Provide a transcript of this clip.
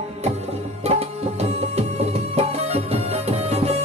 (no speech)